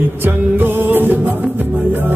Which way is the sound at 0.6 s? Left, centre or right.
Right.